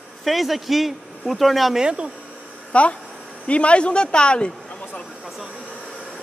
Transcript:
Fez aqui o torneamento, tá? E mais um detalhe. Vai mostrar a lubrificação aqui?